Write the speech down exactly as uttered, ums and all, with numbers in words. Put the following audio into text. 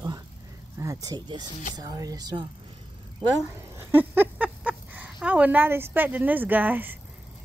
Oh, I take this one, it's already strong. Well, I was not expecting this, guys.